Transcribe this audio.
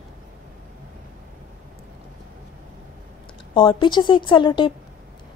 और पीछे से एक सेलो टेप।